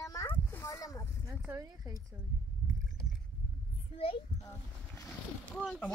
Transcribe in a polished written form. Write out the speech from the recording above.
نه، چوی خیلی چوی.